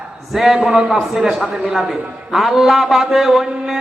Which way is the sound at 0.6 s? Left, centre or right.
Right.